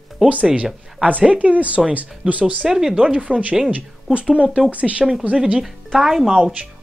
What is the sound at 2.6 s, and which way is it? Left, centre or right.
Speech, centre.